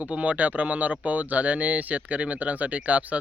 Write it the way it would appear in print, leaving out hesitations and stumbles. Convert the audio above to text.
खूप मोठ्या प्रमाणावर पाऊस झाल्याने शेतकरी मित्रांसाठी कापसाचं.